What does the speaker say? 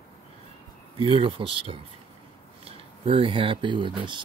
Beautiful stuff. Very happy with this.